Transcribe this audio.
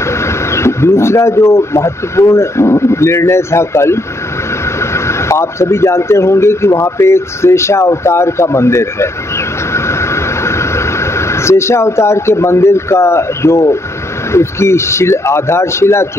दूसरा जो महत्वपूर्ण निर्णय था कल, आप सभी जानते होंगे कि वहाँ पे एक शेषावतार का मंदिर है। शेषावतार के मंदिर का जो उसकी आधारशिला थी।